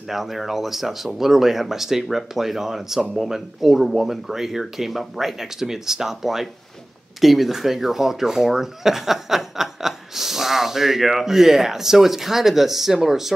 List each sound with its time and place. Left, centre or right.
0.1 s speech: centre